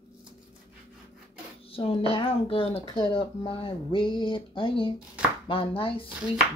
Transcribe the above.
So now I'm going to cut up my red onion, my nice sweet